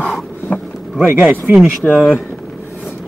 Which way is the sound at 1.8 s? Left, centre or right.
Left.